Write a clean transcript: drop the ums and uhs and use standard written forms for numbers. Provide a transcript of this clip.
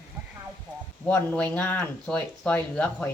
วอนหน่วยงานซอยเหลือข่อย